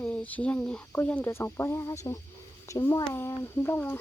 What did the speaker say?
Chỉ yog kuj yog ncuav txoov puab thiab tab sis tsis muaj nplooj.